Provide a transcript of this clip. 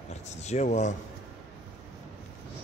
Arcydzieła.